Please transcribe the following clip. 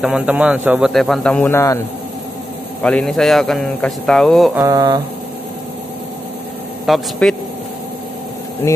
Teman-teman, sobat Evan Tambunan. Kali ini saya akan kasih tahu top speed.